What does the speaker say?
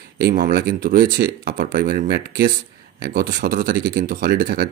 এই মামলা কিন্তু রয়েছে। আপার প্রাইমারির ম্যাট কেস গত 17 তারিখে কিন্তু হলিডে থাকার।